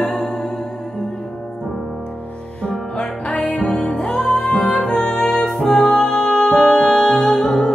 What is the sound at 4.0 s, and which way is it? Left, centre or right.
Music, centre.